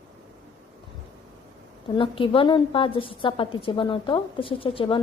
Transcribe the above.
तर नक्की बनवून पहा, जसे चपातीचे बनवतो तसेच याचे.